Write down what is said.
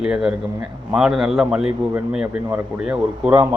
தான் இருக்குங்க. மாடு நல்லா மல்லிகைப்பூ வெண்மை அப்படின்னு வரக்கூடிய ஒரு குறா.